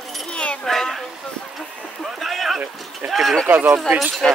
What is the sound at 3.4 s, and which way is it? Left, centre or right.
Speech, right.